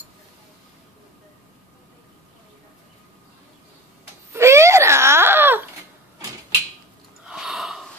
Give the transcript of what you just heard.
Vera!